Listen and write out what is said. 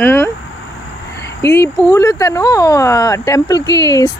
ఈ పూలు తను టెంపుల్కి.